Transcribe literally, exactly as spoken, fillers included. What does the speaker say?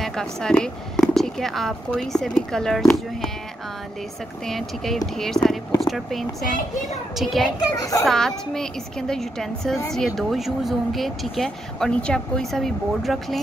काफ़ी सारे, ठीक है। आप कोई से भी कलर्स जो हैं ले सकते हैं, ठीक है। ये ढेर सारे पोस्टर पेंट्स हैं, ठीक है। साथ में इसके अंदर यूटेंसिल्स ये दो यूज़ होंगे, ठीक है। और नीचे आप कोई सा भी बोर्ड रख लें।